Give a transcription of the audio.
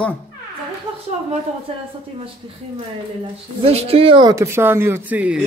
צריך לחשוב מה אתה רוצה לעשות עם השטיחים האלה, להשאיר. זה שטויות, אפשר אני אוציא.